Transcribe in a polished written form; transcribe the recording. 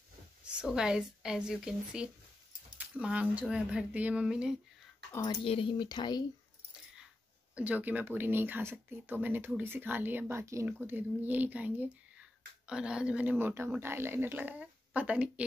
So guys as you can see, मांग जो है भर दी है मम्मी ने, और ये रही मिठाई जो कि मैं पूरी नहीं खा सकती, तो मैंने थोड़ी सी खा ली है, बाकी इनको दे दूँगी, यही खाएंगे। और आज मैंने मोटा मोटा आईलाइनर लगाया, पता नहीं।